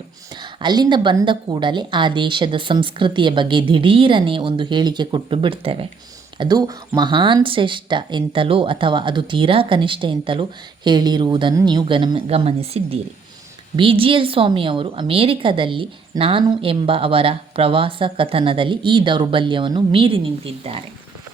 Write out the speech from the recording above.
ಅಲ್ಲಿಂದ ಬಂದ ಕೂಡಲೇ ಆ ದೇಶದ ಸಂಸ್ಕೃತಿಯ ಬಗ್ಗೆ ದಿಢೀರನೆ ಒಂದು ಹೇಳಿಕೆ ಕೊಟ್ಟು ಬಿಡ್ತೇವೆ. ಅದು ಮಹಾನ್ ಶ್ರೇಷ್ಠ ಎಂತಲೋ ಅಥವಾ ಅದು ತೀರಾ ಕನಿಷ್ಠ ಎಂತಲೋ ಹೇಳಿರುವುದನ್ನು ನೀವು ಗಮನಿಸಿದ್ದೀರಿ. BGL ಸ್ವಾಮಿಯವರು ಅಮೇರಿಕಾದಲ್ಲಿ ನಾನು ಎಂಬ ಅವರ ಪ್ರವಾಸ ಕಥನದಲ್ಲಿ ಈ ದೌರ್ಬಲ್ಯವನ್ನು ಮೀರಿ ನಿಂತಿದ್ದಾರೆ.